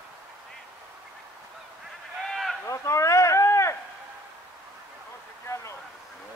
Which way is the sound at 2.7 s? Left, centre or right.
Left.